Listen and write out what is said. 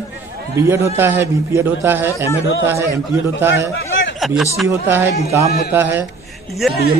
BEd होता है, BPEd होता है, एमएड होता है, एमपीएड होता है, बीएससी होता है, बीकॉम होता है, बीएल।